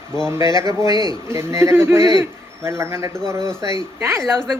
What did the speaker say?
ബോംബെയിലൊക്കെ പോയേ, ചെന്നൈയിലൊക്കെ പോയേ, വെള്ളം കണ്ടിട്ട് കുറെ ദിവസമായി. ഞാൻ എല്ലാ ദിവസവും.